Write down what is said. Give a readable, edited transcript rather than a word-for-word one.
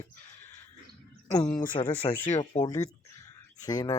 มึงใส่ได้ใส่เสื้อโปลิศ เค